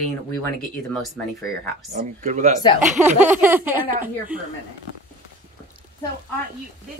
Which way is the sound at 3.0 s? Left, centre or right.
Centre.